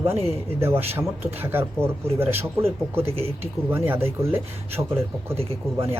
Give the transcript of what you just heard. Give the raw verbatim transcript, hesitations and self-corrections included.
কুরবানি দেওয়ার সামর্থ্য থাকার পর পরিবারের সকলের পক্ষ থেকে একটি কুরবানি আদায় করলে সকলের পক্ষ থেকে কুরবানি।